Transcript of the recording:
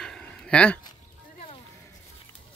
হ্যাঁ।